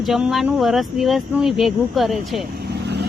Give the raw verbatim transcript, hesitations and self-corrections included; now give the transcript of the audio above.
જમવાનું વરસ દિવસનું ઈ ભેગું કરે છે.